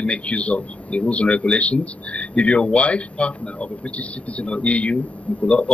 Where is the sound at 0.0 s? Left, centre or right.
Left.